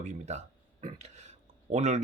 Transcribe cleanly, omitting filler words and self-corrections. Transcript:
입니다. 오늘.